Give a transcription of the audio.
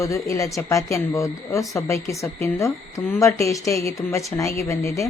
ಇಲ್ಲ ಚಪಾತಿ ಅನ್ಬೋದು. ಸಬ್ಬಕ್ಕಿ ಸೊಪ್ಪಿಂದು ತುಂಬ ಟೇಸ್ಟಿಯಾಗಿ ತುಂಬ ಚೆನ್ನಾಗಿ ಬಂದಿದೆ.